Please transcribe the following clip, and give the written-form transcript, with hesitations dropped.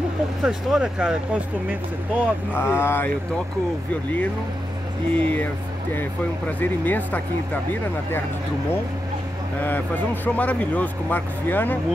Um pouco dessa história, cara. Qual instrumento você toca? Ah, eu toco violino e foi um prazer imenso estar aqui em Itabira, na terra de Drummond, fazer um show maravilhoso com o Marcos Viana.